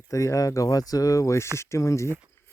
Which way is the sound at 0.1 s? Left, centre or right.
Left.